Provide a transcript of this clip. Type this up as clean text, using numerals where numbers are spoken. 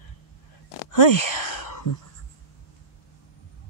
Ay.